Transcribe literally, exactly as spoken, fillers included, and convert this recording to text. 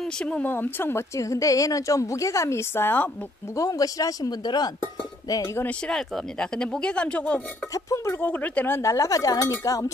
심으면 엄청 멋진. 근데 얘는 좀 무게감이 있어요. 무, 무거운 거 싫어하신 분들은 네, 이거는 싫어할 겁니다. 근데 무게감 조금 태풍 불고 그럴 때는 날아가지 않으니까 엄청.